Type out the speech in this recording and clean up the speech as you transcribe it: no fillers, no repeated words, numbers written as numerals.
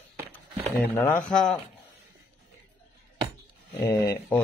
El naranja.